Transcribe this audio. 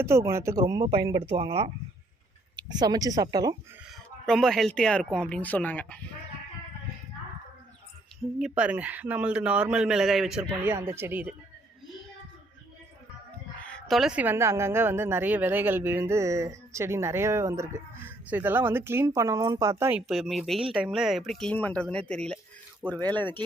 மருத்துவ குணத்துக்கு ரொம்ப பயன்படுத்துவாங்களாம். சமைச்சு சாப்பிட்டாலும் ரொம்ப ஹெல்த்தியாக இருக்கும் அப்படின்னு சொன்னாங்க. இங்கே பாருங்கள், நம்மளது நார்மல் மிளகாய் வச்சுருப்போம் இல்லையா, அந்த செடி இது. துளசி வந்து அங்கங்கே வந்து நிறைய விதைகள் விழுந்து செடி நிறையவே வந்திருக்கு. ஸோ இதெல்லாம் வந்து க்ளீன் பண்ணணும்னு பார்த்தா இப்போ வெயில் டைமில் எப்படி க்ளீன் பண்ணுறதுனே தெரியல. ஒரு வேளை இதை க்ளீன்.